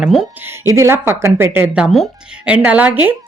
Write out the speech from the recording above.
మనము ఇది ఇలా పక్కన పెట్టేద్దాము. అండ్ అలాగే